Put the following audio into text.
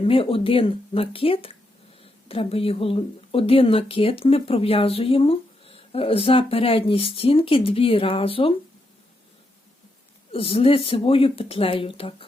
Ми один накид, треба його, один накид ми пров'язуємо за передні стінки дві разом з лицевою петлею. Так.